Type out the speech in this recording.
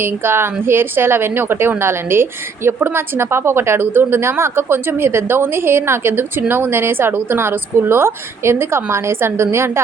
ఇంకా hair style అవన్నీ ఒకటే ఉండాలండి. ఎప్పుడు మా చిన్న పాప ఒకటి అడుగుతూ ఉంటుంది, అమ్మ అక్క కొంచెం పెద్ద ఉంది హెయిర్, నాకు ఎందుకు చిన్నగా ఉంది అనేసి అడుగుతున్నారు స్కూల్లో, ఎందుకమ్మా అనేసి అంటుంది. అంటే.